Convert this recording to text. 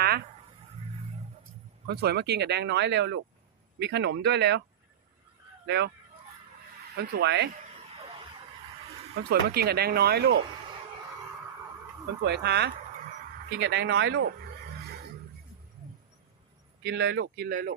คนสวยมากินกับแดงน้อยเร็วลูก มีขนมด้วยเร็ว เร็ว คนสวย คนสวยมากินกับแดงน้อยลูก คนสวยคะ กินกับแดงน้อยลูก กินเลยลูก กินเลยลูก